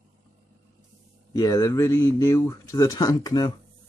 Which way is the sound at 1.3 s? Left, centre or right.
Centre.